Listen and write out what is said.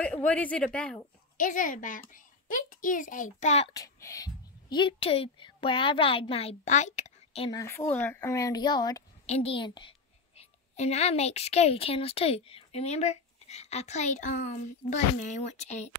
What is it about? Is it about? It is about YouTube, where I ride my bike and my four around the yard, and I make scary channels too. Remember, I played Bloody Mary once, and